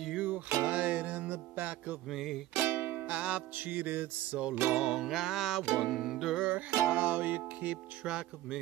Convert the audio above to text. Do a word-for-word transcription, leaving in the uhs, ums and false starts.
You hide in the back of me. I've cheated so long, I wonder how you keep track of me.